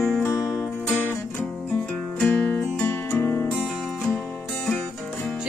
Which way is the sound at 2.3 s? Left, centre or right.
Left.